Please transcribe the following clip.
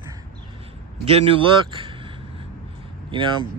Get a new look, you know,